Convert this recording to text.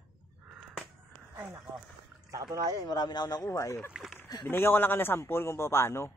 Ay nako. Sa katunayan, marami na ako nakuha eh. Binigyan ko lang ka ng sample kung paano.